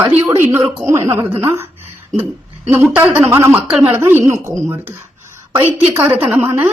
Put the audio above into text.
வலியோட இன்னொரு கோவம் என்ன வருதுன்னா, இந்த முட்டாள்தனமான மக்கள் மேலதான் இன்னும் கோவம் வருது. பைத்தியக்காரத்தனமான.